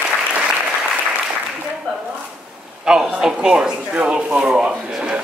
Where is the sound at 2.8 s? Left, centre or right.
Centre.